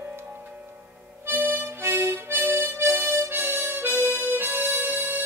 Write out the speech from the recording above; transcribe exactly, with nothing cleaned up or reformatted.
(no speech)